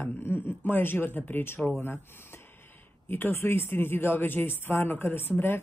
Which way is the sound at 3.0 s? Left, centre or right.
Left.